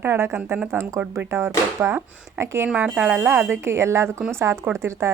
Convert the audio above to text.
ಆಡೋಕಂತನ ತಂದು ಕೊಟ್ಬಿಟ್ಟ ಅವ್ರ ಪಪ್ಪ. ಆಕೆ ಏನು ಮಾಡ್ತಾಳಲ್ಲ, ಅದಕ್ಕೆ ಎಲ್ಲದಕ್ಕೂ ಸಾಥ್ ಕೊಡ್ತಿರ್ತಾರೆ.